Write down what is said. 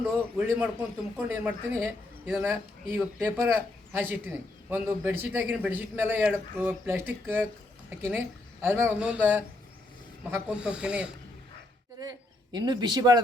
ಉಳ್ಳಿ ಮಾಡ್ಕೊಂಡು ತುಂಬ್ಕೊಂಡು ಏನು ಮಾಡ್ತೀನಿ, ಇದನ್ನು ಈ ಪೇಪರ್ ಹಾಸಿಟ್ಟಿನಿ. ಒಂದು ಬೆಡ್ಶೀಟ್ ಹಾಕಿನಿ, ಬೆಡ್ಶೀಟ್ ಮೇಲೆ ಎರಡು ಪ್ಲಾಸ್ಟಿಕ್ ಹಾಕೀನಿ. ಅದ್ರ ಮೇಲೆ ಒಂದೊಂದು ಹಾಕ್ಕೊಂತ ಹೋಗ್ತೀನಿ. ಇನ್ನೂ ಬಿಸಿ ಭಾಳ.